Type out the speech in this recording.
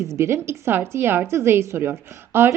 Birim X artı Y artı Z'yi soruyor. Ağırlık